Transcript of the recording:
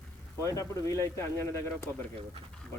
పోయేటప్పుడు వీలైతే అంజన దగ్గర కొబ్బరికాయ కొట్టు.